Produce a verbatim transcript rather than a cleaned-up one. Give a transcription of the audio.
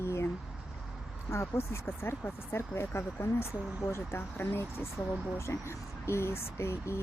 І апостольська церква — це церква, яка виконує Слово Боже та хранить Слово Боже. І, і.